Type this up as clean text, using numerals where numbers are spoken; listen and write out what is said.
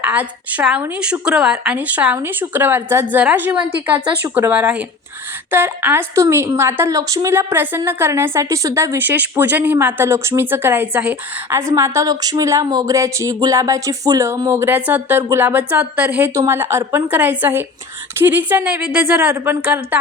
आज श्रावणी शुक्रवार आणि श्रावणी शुक्रवारचा जरा जिवंतिकाचा शुक्रवार आहे. तर आज तुम्ही माता लक्ष्मीला प्रसन्न करण्यासाठी सुद्धा विशेष पूजन हे माता लक्ष्मीचं करायचं आहे. आज माता लक्ष्मीला मोगऱ्याची, गुलाबाची फुलं, मोगऱ्याचं अत्तर, गुलाबाचं अत्तर हे तुम्हाला अर्पण करायचं आहे. खिरीचा नैवेद्य जर अर्पण करता.